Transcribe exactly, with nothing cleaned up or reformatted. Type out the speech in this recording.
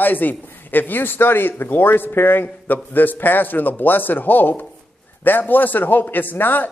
If you study the glorious appearing, the, this pastor and the blessed hope, that blessed hope, it's not